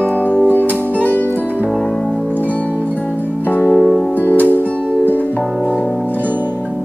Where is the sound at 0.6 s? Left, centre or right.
Right.